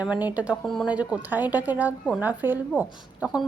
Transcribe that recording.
মানে এটা তখন মনে হয় যে কোথায় এটাকে রাখবো না ফেলবো, তখন।